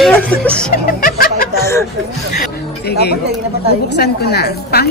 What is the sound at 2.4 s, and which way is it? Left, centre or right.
A woman's voice, left.